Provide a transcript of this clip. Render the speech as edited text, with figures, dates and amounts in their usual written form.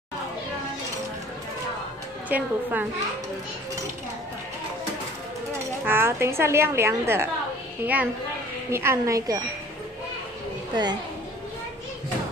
先不放。好，等一下凉凉的，你看，你按那个，对。